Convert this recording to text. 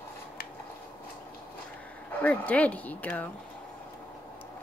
Where did he go?